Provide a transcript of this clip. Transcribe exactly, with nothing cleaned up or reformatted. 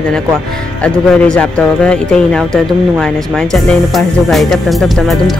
ꯗꯅꯀꯣ ꯑꯗꯨꯒ ꯔꯤꯖꯥꯕ ꯇꯧꯔꯒ ꯏꯇꯩ ꯏꯅꯥꯎꯇ ꯑꯗꯨꯝ ꯅꯨꯡꯉꯥꯏꯅ ꯁꯨꯃꯥꯏꯅ ꯆꯠꯂꯦ꯫ ꯅꯨꯄꯥꯁꯤꯁꯨ ꯒꯥꯔꯤ ꯇꯞ ꯇꯞ ꯇꯞ ꯇꯞꯅ ꯑꯗꯨꯝ꯫